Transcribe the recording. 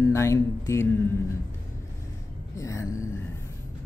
19. Yan.